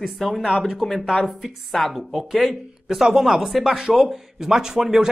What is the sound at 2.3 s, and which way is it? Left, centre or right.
Speech, centre.